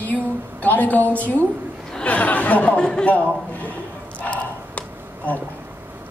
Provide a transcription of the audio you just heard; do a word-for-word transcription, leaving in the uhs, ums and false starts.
You gotta go too? No, no. But.